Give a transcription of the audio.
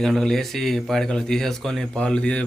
గంటలకు లేచి పాడికలు తీసేసుకొని పాలు.